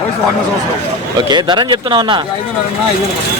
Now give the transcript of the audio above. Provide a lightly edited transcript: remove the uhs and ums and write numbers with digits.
వయసు 6 సంవత్సరం. ఓకే, ధర అని చెప్తున్నావు అన్న? 5.5 5,000 వస్తుంది.